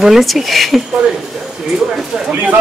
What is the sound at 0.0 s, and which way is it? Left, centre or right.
Speech, centre.